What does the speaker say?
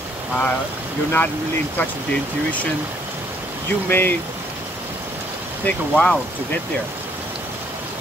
You're not really in touch with the intuition. You may take a while to get there.